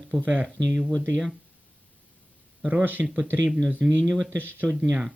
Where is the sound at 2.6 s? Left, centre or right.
Right.